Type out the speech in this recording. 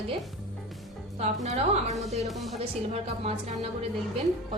তো আপনারাও আমার মতো এরকমভাবে সিলভার কাপ মাছ রান্না করে দেখবেন।